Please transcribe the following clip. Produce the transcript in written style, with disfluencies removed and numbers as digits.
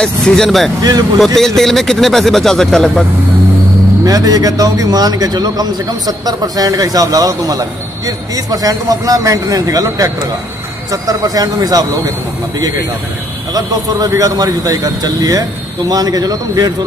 इस सीजन में तो तेल में कितने पैसे बचा सकता है लगभग? मैं तो ये कहता हूँ कि मान के चलो कम से कम 70% का हिसाब लगा तुम अलग, कि 30% तुम अपना मेंटेनेंस निकालो ट्रैक्टर का, 70% तुम हिसाब लोगे तुम अपना बीघे के हिसाब से। अगर 200 रुपये बीघा तुम्हारी जुताई कर चल रही है तो मान के चलो तुम 150।